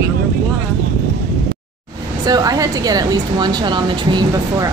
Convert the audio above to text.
Au revoir. So I had to get at least one shot on the train before